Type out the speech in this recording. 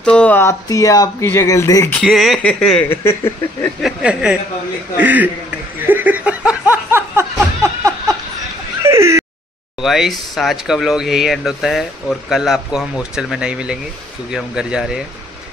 तो आती है आपकी शक्ल देख के। गाइस आज का व्लॉग यही एंड होता है और कल आपको हम हॉस्टल में नहीं मिलेंगे क्योंकि हम घर जा रहे हैं।